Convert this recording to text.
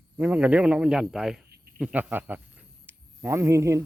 นี่มันก็เลี้ยวเนาะ มันย่านตาย หอมหินหิน